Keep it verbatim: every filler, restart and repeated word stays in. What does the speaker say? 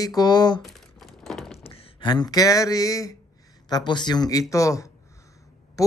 Ko. Hand carry. Tapos yung ito.